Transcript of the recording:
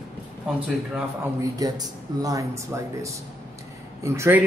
onto a graph and we get lines like this. In trading,